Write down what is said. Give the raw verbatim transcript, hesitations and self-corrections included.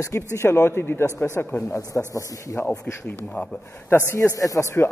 Es gibt sicher Leute, die das besser können als das, was ich hier aufgeschrieben habe. Das hier ist etwas für